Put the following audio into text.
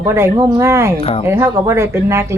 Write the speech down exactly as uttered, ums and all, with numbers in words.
บ่ได้งมงาย ครับ เออเฮาก็บ่ได้เป็นนัก